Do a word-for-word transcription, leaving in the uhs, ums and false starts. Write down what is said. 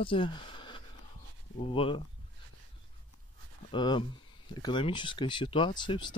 В э, экономической ситуации в стране.